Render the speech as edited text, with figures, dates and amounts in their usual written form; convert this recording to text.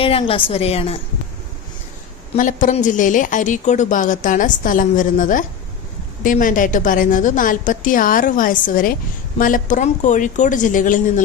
7-ാം class വരെയാണ്. മലപ്പുറം ജില്ലയിലെ അരീക്കോട് ഭാഗത്താണ് സ്ഥലം വരുന്നത്. ഡിമാൻഡായിട്ട് പറയുന്നത് 46 വയസ്സ് വരെ മലപ്പുറം, കോഴിക്കോട് ജില്ലകളിൽ നിന്നുള്ള.